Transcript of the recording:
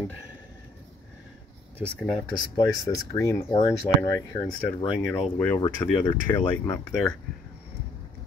Just gonna have to splice this green orange line right here instead of running it all the way over to the other taillight and up there.